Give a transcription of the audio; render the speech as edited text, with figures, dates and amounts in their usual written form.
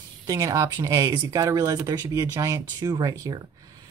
Thing in option A is you've got to realize that there should be a giant 2 right here.